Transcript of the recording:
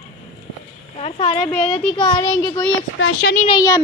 यार सारे बेइज्जती कर रहे हैं, कोई एक्सप्रेशन ही नहीं है।